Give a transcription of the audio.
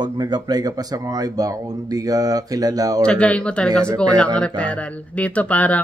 Pag nag-apply ka pa sa mga iba, kung hindi ka kilala or Tiyagain mo talaga kasi kung wala kang referral. Dito parang